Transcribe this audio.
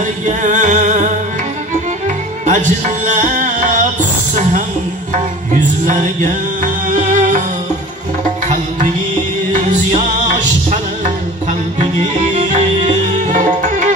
Ajinlar tushsa ham yuzlarga, qalbingiz yosh hali, qalbingiz.